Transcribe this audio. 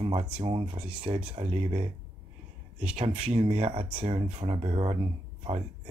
Informationen, was ich selbst erlebe. Ich kann viel mehr erzählen von den Behörden, weil